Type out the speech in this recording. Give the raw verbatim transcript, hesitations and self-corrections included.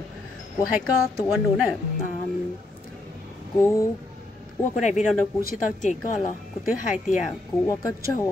Cú hay có tụ anh nữa nè, cú qua cái này video nó cú chỉ tao chỉ có là cú thứ hai tiệt cú qua có trâu.